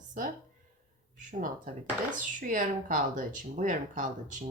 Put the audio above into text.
Şunu atabiliriz. Şu yarım kaldığı için, bu yarım kaldığı için.